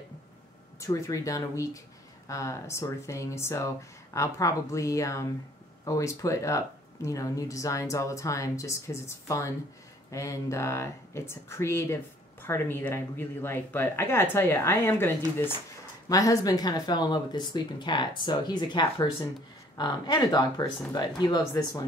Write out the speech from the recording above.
2 or 3 done a week sort of thing. So I'll probably always put up, you know, new designs all the time just because it's fun and it's a creative part of me that I really like. But I gotta tell you, I am gonna do this. My husband kind of fell in love with this sleeping cat, so he's a cat person and a dog person, but he loves this one.